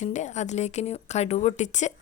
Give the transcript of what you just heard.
അതിലേക്ക് ഇനി കടുക് പൊട്ടിച്ച്.